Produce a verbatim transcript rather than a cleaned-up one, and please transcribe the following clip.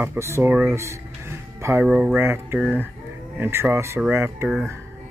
Dilophosaurus, Pyroraptor, Atrociraptor.